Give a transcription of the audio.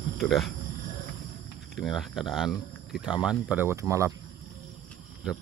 Itu dah. Inilah keadaan di taman pada waktu malam.